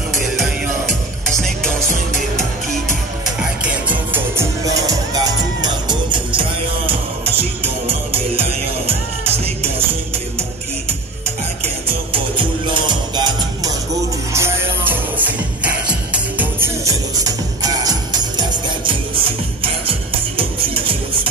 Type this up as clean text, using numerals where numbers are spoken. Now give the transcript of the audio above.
With lion, snake don't swing with monkey. I can't talk for too long, got too much gold to try on. She don't run with lion, snake don't swing with monkey. I can't talk for too long, got too much gold to try on. Jealousy, don't you jealousy? Ah, that's that jealousy. Don't you jealous?